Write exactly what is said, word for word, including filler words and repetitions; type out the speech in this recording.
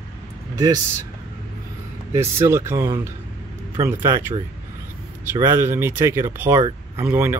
This is siliconed from the factory. So rather than me take it apart, I'm going to